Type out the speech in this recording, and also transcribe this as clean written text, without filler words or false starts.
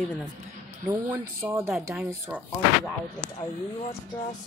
Them. No one saw that dinosaur on the island. I rewatched Jurassic.